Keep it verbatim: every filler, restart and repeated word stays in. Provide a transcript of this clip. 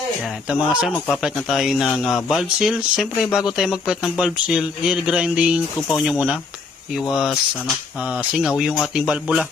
Yan, ito mga sir, magpapalit na tayo ng uh, valve seal. Siyempre, bago tayo magpalit ng valve seal, air grinding compound nyo muna. Iwas ano, uh, singaw yung ating valvula.